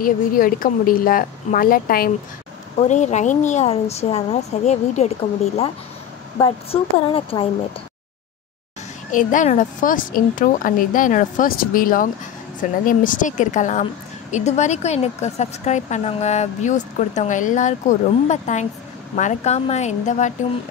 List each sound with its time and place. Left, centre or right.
0.0 s a woman's voice: left
9.1 s a woman's voice: left